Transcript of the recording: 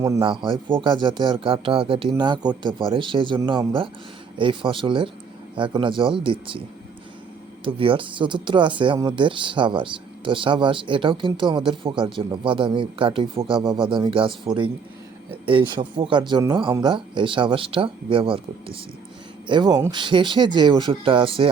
না হয়, পোকা যাতে আর কাটাকাটি না করতে পারে, সেই জন্য আমরা এই ফসলের একোনাজল দিচ্ছি। তো ভিউয়ার্স, চতুর্থ আছে আমাদের সাবাস। তো সাবাস এটাও কিন্তু আমাদের পোকার জন্য, বাদামি কাটুই পোকা বা বাদামি গাছ ফড়িং, এই সব পোকার জন্য আমরা এই সাবাসটা ব্যবহার করতেছি। এবং শেষে যে ওষুধটা আছে।